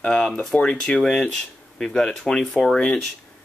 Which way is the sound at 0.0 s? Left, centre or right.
Centre.